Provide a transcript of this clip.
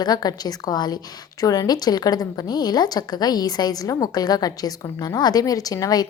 Cut చేసుకోవాలి. చూడండి, చిలకడ దుంపని ఇలా చక్కగా ఈ సైజులో ముక్కలుగా కట్ చేసుకుంటున్నాను. అదే మీరు చిన్నవైతే.